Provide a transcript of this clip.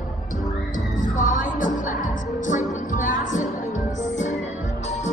Find a flat, break it fast and loose.